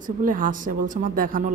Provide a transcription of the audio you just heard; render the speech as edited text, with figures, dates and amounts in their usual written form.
বলে হাসছে, বলছে আমার দেখানো।